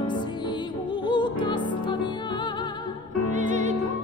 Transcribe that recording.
Aux castagnettes.